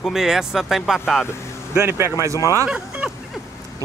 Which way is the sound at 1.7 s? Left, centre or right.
Right.